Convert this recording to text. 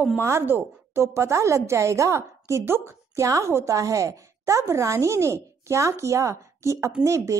मार दो तो पता लग जाएगा कि दुख क्या होता है। तब रानी ने क्या किया कि अपने बेटे